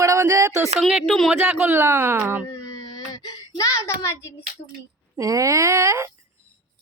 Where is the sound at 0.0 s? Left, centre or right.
Right.